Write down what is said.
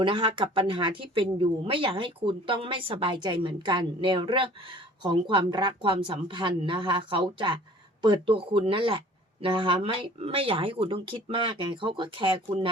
นะคะ กับปัญหาที่เป็นอยู่ไม่อยากให้คุณต้องไม่สบายใจเหมือนกัน ในเรื่องของความรักความสัมพันธ์นะคะ เขาจะเปิดตัวคุณนั่นแหละนะคะไม่อยากให้คุณต้องคิดมากไงเขาก็แคร์คุณนะ